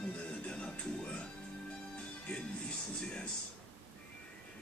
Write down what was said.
Der Natur. Genießen Sie es.